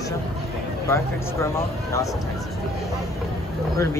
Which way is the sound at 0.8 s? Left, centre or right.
Centre.